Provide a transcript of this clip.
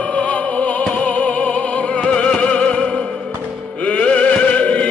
D'amore.